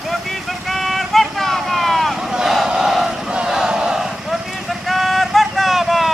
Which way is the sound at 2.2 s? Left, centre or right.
Centre.